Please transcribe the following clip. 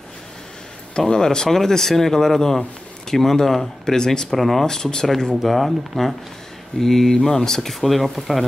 Então, galera, só agradecer, né, galera que manda presentes pra nós, tudo será divulgado, né? E, mano, isso aqui ficou legal pra caramba.